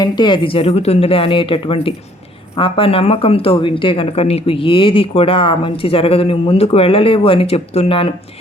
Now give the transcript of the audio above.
అంటే అది జరుగుతుందిలే అనేటటువంటి అపనమ్మకంతో వింటే కనుక నీకు ఏది కూడా మంచి జరగదు, నువ్వు ముందుకు వెళ్ళలేవు అని చెప్తున్నాను.